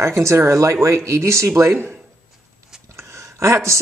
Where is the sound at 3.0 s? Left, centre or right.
Right.